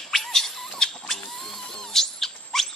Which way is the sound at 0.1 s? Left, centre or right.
Centre.